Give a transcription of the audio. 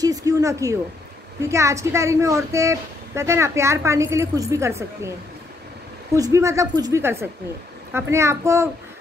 क्यों ना की हो, क्योंकि आज की तारीख में औरतें, कहते हैं ना, प्यार पाने के लिए कुछ भी कर सकती हैं, कुछ भी मतलब कुछ भी कर सकती हैं, अपने आप को।